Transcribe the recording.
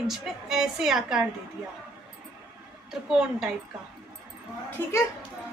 Inch पे ऐसे आकार दे दिया, त्रिकोण टाइप का, ठीक है।